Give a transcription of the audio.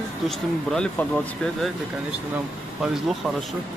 То, что мы брали по 25, да, это, конечно, нам повезло хорошо.